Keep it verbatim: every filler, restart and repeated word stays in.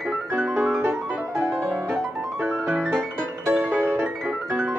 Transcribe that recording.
(no speech)